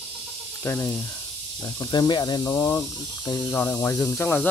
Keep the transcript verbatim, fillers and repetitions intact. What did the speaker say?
Cây này đấy, còn cây mẹ này nó cây giò này ngoài rừng chắc là rất.